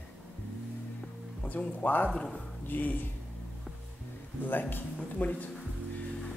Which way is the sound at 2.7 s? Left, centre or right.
Left.